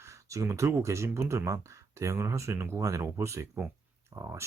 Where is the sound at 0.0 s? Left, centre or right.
Right.